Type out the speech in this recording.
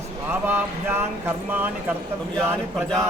ఆవాభ్యాం కర్మాణి కర్తవ్యాని ప్రజా.